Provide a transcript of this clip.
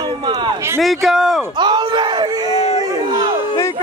Nico! Oh, baby! Nico!